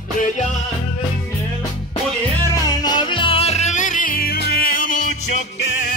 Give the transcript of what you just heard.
Estrellas del cielo pudieran hablar, diría mucho que.